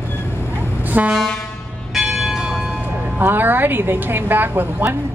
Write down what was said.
Alrighty, they came back with one.